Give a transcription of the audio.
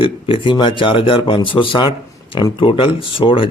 પેથીમાં 4560, એમ total 16.